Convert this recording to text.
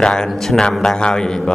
ច្រើនឆ្នាំដែរហើយ។